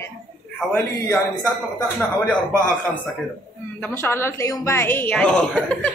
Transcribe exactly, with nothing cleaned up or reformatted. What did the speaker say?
حوالي يعني من ساعة ما فتحنا حوالي أربعة خمسة كده. مم، ده ما شاء الله تلاقيهم بقى إيه يعني. آه.